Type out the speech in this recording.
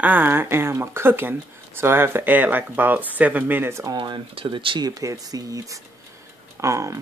I am a cooking, so I have to add like about 7 minutes on to the Chiapet seeds.